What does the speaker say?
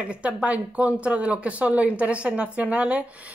Que va en contra de lo que son los intereses nacionales.